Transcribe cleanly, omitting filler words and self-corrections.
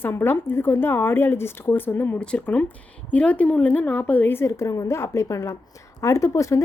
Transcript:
சம்பளம். இதுக்கு வந்து ஆடியாலஜிஸ்ட் கோர்ஸ் வந்து முடிச்சிருக்கணும். 23லேருந்து 40 வயசு இருக்கிறவங்க வந்து அப்ளை பண்ணலாம். அடுத்த போஸ்ட் வந்து.